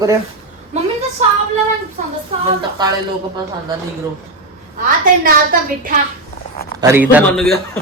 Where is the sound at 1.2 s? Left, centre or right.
Right.